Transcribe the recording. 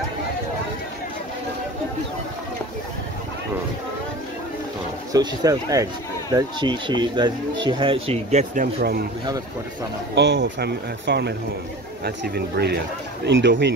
So she sells eggs that she gets them from. We have a poultry farm at home. Oh, farm at home. That's even brilliant. In Dohini.